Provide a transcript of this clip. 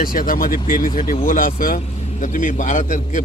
शेतामध्ये पेरणीसाठी ओलं असं तर तुम्ही 12 तारखे.